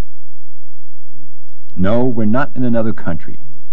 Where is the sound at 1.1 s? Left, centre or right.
Left.